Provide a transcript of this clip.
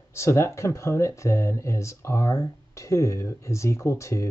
So that component then is R2 is equal to